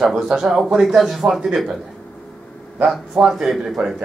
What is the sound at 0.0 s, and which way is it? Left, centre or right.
A man's voice, centre.